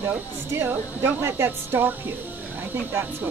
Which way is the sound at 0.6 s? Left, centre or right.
Right.